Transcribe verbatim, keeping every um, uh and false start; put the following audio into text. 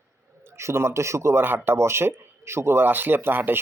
শুধুমাত্র শুক্রবার হাটটা বসে। শুক্রবার আসলে আপনার হাটে।